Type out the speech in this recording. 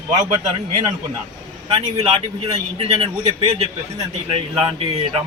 బాగుపడతారని నేను అనుకున్నాను. కానీ వీళ్ళు ఆర్టిఫిషియల్ ఇంటెలిజెంట్ అని ఊరికే పేరు చెప్పేసింది అంతే. ఇలాంటి.